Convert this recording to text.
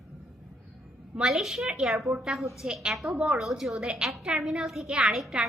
মালয়েশিয়ার এয়ারপোর্টটা হচ্ছে এত বড় যে ওদের এক টার্মিনাল থেকে আরেক।